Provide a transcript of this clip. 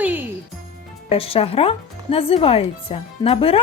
Перша гра називається «Набирай.